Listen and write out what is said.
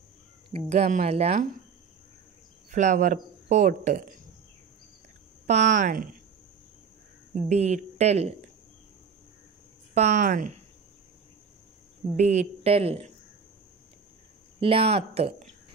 Gamla, flower pot. Pan, beetle. Pan, beetle. Lath.